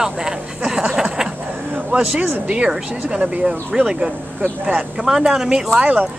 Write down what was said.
That. Well, she's a dear. She's going to be a really good, good pet. Come on down and meet Lila.